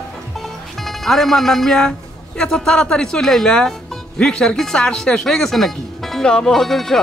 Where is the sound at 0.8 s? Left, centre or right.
Centre.